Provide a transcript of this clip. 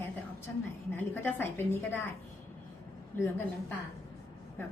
แต่ option ไหนนะ หรือเขาจะใส่เป็นนี้ก็ได้ เหลืองกับน้ำตาล